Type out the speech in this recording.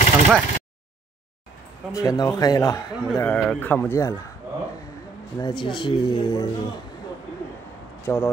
很快。天都黑了，有点看不见了。现在机器交到。